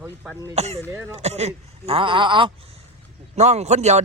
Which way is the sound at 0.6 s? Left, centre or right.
Right.